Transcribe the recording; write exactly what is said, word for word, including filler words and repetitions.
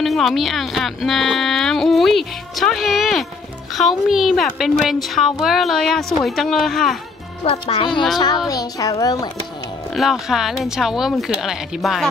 นึงหรอมีอ่างอาบน้ำอุ้ยช่อแฮ เขามีแบบเป็น rain shower เลยอะสวยจังเลยค่ะ ป๊าป๊าแฮชอบ rain shower เหมือนแฮ หรอคะ rain shower มันคืออะไรอธิบาย